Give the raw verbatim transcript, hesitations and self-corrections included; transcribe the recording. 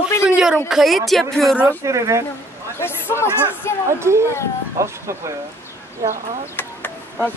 Olsun diyorum, kayıt yapıyorum. Hadi. Al şu topu ya. Ya. Bak.